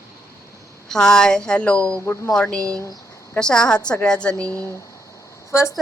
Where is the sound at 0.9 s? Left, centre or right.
Centre.